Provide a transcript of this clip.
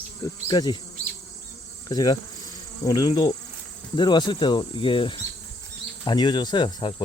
끝까지. 제가 어느 정도 내려왔을 때도 이게 안 이어졌어요.